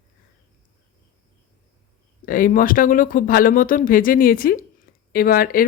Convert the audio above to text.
এই মশলাগুলো খুব ভালো মতন ভেজে নিয়েছি। এবার এর